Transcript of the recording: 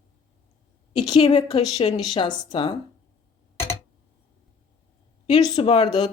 2 yemek kaşığı nişasta, 1 su bardağı.